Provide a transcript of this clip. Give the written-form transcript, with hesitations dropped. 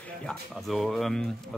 Ja, also was